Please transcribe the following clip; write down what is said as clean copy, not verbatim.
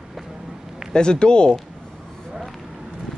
There's a door.